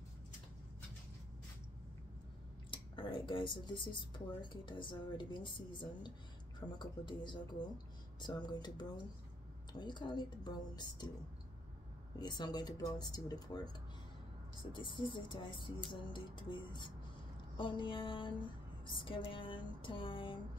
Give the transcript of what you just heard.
Alright guys, so this is pork. It has already been seasoned from a couple days ago. So I'm going to brown, what you call it? Brown stew. Yes, I'm going to brown stew the pork. So this is it. I seasoned it with onion, scallion, thyme.